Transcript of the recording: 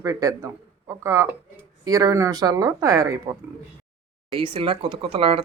పెట్టేద్దాం. ఒక 20 నిమిషాల్లో తయారైపోతుంది. రైస్ ఇలా కుతకుతలాడుతూ.